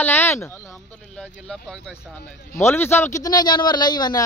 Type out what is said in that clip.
لین؟ الحمدللہ جی، اللہ پاک دا احسان ہے جی۔ مولوی صاحب، کتنے جانور لئی ونا؟